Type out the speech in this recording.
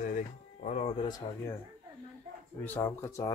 देखो और अंधेरा छा गया है। अभी शाम का 4।